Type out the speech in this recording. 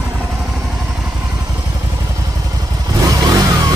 (no speech)